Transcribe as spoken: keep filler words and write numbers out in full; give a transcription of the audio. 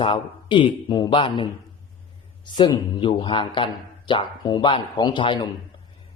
าวอีกหมู่บ้านหนึ่ง ซึ่งอยู่ห่างกันจากหมู่บ้านของชายหนุ่ม